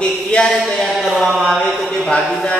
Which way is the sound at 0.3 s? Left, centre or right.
Centre.